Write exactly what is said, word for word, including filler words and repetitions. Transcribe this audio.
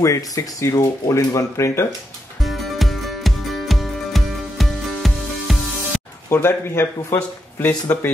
eight six zero all-in-one printer. For that we have to first place the page.